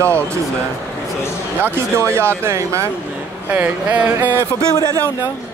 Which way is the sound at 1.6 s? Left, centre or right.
Right.